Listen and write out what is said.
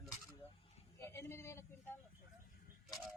8,000 quintal వస్తాయి sir.